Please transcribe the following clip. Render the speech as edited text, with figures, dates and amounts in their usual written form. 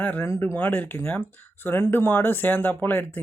ரெண்டு மாடு இருக்குங்க. ஸோ ரெண்டு மாடும் சேர்ந்தா போல் எடுத்து.